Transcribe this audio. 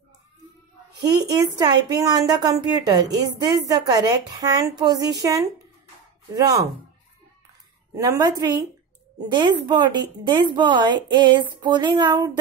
He is typing on the computer. Is this the correct hand position? Wrong. Number 3. This boy is pulling out